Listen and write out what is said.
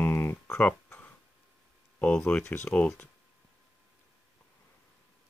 crop, although it is old.